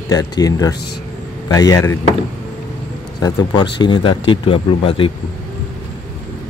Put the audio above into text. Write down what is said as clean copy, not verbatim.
Tidak di endorse, bayar ini. Satu porsi ini tadi 24.000.